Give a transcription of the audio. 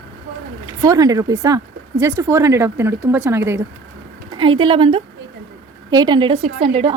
400 ರುಪೀಸಾ? Just 400 ಆಗುತ್ತೆ ನೋಡಿ. ತುಂಬ ಚೆನ್ನಾಗಿದೆ ಇದು. ಇದೆಲ್ಲ ಬಂದು 800, 600.